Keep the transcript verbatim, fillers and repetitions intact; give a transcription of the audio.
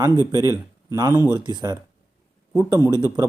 நான்கு பேரில் நானும் ஒருத்தி சார். கூட்டம் முடிந்து புறப்ப.